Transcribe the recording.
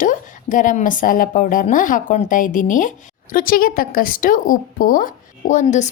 ಗರಂ ಮಸಾಲ ಪೌಡರ್ನ ಹಾಕ್ಕೊಳ್ತಾ ಇದ್ದೀನಿ. ರುಚಿಗೆ ತಕ್ಕಷ್ಟು ಉಪ್ಪು, 1.